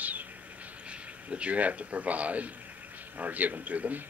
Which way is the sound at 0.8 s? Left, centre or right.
Right.